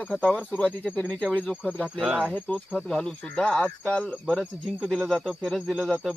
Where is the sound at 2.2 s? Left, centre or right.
Left.